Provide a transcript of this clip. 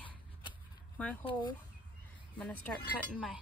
My hole. I'm gonna start cutting my